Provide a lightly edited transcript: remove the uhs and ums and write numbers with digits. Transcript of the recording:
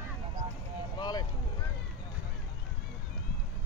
Maali.